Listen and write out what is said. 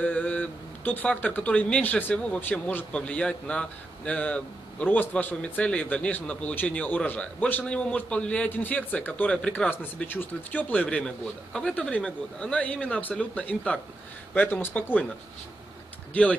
Тот фактор, который меньше всего вообще может повлиять на рост вашего мицелия и в дальнейшем на получение урожая. Больше на него может повлиять инфекция, которая прекрасно себя чувствует в теплое время года, а в это время года она именно абсолютно интактна. Поэтому спокойно делайте.